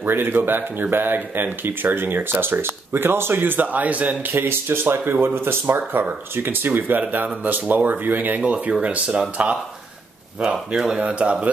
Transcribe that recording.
Ready to go back in your bag and keep charging your accessories. We can also use the iZen case just like we would with the smart cover. As you can see, we've got it down in this lower viewing angle if you were going to sit on top. Well, nearly on top of it.